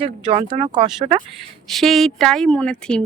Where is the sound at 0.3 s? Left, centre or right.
Right.